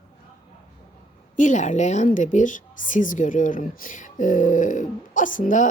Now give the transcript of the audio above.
İlerleyen de bir siz görüyorum. Aslında.